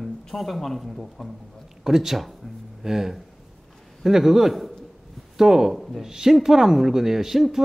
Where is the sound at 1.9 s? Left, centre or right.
Centre.